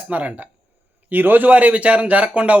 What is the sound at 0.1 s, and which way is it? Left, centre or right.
Speech, right.